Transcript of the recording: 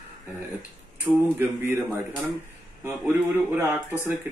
ഏറ്റവും ഗംഭീരമായിട്ട്, കാരണം ഒരു ഒരു ഒരു ആക്ട്രസിനെ.